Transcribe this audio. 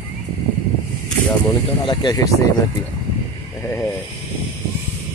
Já monitorado aqui a GCM aqui, ó. É.